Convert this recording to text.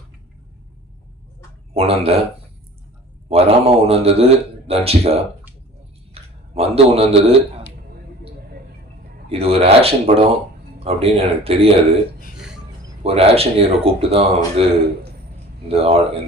உணர்ந்தேன். வராமல் உணர்ந்தது தன்ஷிகா, வந்து உணர்ந்தது இது ஒரு ஆக்ஷன் படம் அப்படின்னு எனக்கு தெரியாது. ஒரு ஆக்ஷன் ஹீரோ கூப்பிட்டு தான் வந்து இந்த.